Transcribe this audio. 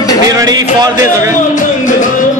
Be ready for this, okay?